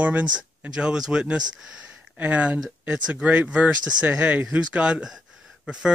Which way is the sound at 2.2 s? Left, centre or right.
Right.